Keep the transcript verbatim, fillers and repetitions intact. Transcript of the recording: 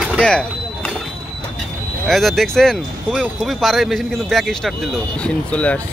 কে এই যে দেখছেন, খুবই খুবই পারে মেশিন, কিন্তু ব্যাক স্টার্ট দিল। মেশিন চলে আসছে।